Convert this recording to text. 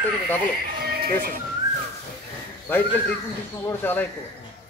Double cases, బయటికి వెళ్ళి treatment తీసుకున్న కూడా చాలా ఎక్కువ.